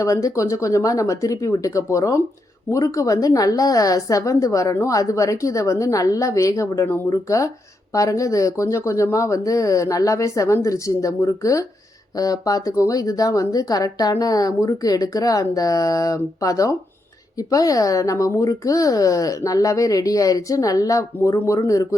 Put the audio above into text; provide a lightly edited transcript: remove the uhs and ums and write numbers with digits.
வந்து கொஞ்சம் கொஞ்சமாக நம்ம திருப்பி விட்டுக்க போகிறோம். முறுக்கு வந்து நல்லா செவந்து வரணும். அது வரைக்கும் இதை வந்து நல்லா வேக விடணும் முறுக்கை. பாருங்கள், இது கொஞ்சம் கொஞ்சமாக வந்து நல்லாவே செவந்துருச்சு இந்த முறுக்கு. பார்த்துக்கோங்க, இதுதான் வந்து கரெக்டான முறுக்கு எடுக்கிற அந்த பதம். இப்போ நம்ம முறுக்கு நல்லாவே ரெடி ஆயிடுச்சு. நல்லா மொறு மொறுன்னு இருக்கும்.